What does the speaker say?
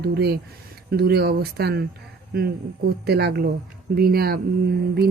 দূরে দূরে অবস্থান করতে লাগলো। বিনা।